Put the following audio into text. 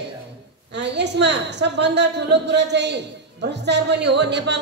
यसमा सबभन्दा ठुलो कुरा चाहिँ भ्रष्टाचार पनि हो। नेपाल।